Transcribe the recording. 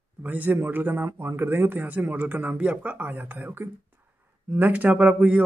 वहीं से मॉडल का नाम ऑन कर देंगे तो यहाँ से मॉडल का नाम भी आपका आ जाता है। ओके, नेक्स्ट यहाँ पर आपको ये।